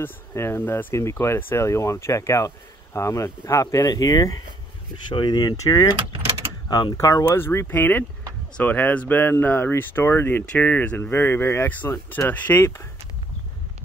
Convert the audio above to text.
And it's going to be quite a sale you'll want to check out. I'm going to hop in it here to show you the interior. The car was repainted, so it has been restored. The interior is in very, very excellent shape.